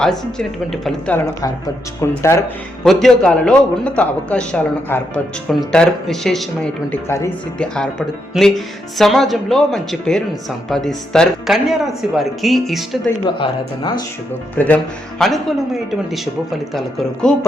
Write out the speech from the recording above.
ఆశించినటువంటి ఫలితాలను ఏర్పరచుకుంటారు. ఉద్యోగాలలో ఉన్నత అవకాశాలను ఏర్పరచుకుంటారు. విశేషమైనటువంటి కార్యసిద్ధి ఏర్పడుతుంది. సమాజంలో మంచి పేరును సంపాదిస్తారు. కన్యారాశి వారికి ఇష్టదైవ ఆరాధన శుభప్రదం. అనుకూలమైనటువంటి శుభ ఫలితాల కొరకు.